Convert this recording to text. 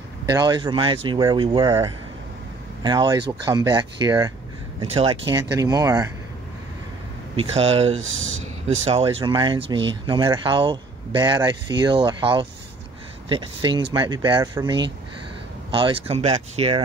It always reminds me where we were, and I always will come back here until I can't anymore, because this always reminds me, no matter how bad I feel or how things might be bad for me, I always come back here.